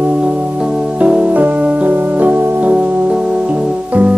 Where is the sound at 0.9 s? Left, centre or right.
Right.